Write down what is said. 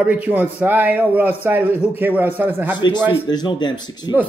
Barbecue outside. Oh, we're outside. Who cares? We're outside. Doesn't happen to us. Feet. There's no damn 6 feet. No.